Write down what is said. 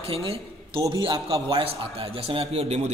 रखेंगे तो भी आपका वॉइस आता है। जैसे मैं आपको डेमो।